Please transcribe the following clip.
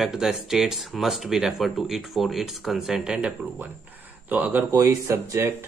The states must be referred to it for its consent and approval. तो अगर कोई subject